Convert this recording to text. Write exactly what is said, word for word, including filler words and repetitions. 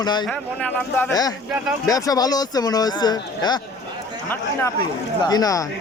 নাই? হ্যাঁ, মনে আনন্দ আছে। হ্যাঁ, ব্যবসা ভালো হচ্ছে মনে হচ্ছে। হ্যাঁ, আমার কিনা। কি না?